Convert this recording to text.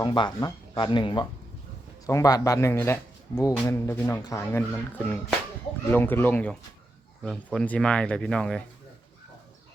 2 บาทมั้งบาทหนึ่งบ่2 บาทบาทหนึ่งนี่แหละบู้เงินเด้อพี่น้องค่าเงินมันขึ้น ลงขึ้นลงอยู่ เบิ่งฝนสิมาอีกแล้วพี่น้องเอ้ย